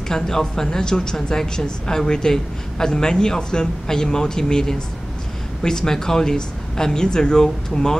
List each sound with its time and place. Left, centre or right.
0.1 s a woman's voice: centre